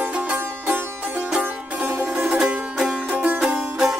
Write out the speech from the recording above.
(no speech)